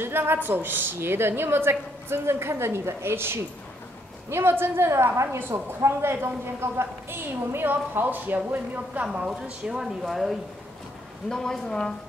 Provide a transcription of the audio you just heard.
让它走斜的。你有没有在真正看着你的 H？你有没有真正的把你的手框在中间，告诉他，哎，我没有要跑起来，我也没有干嘛，我就是斜换里来而已。你懂我意思吗？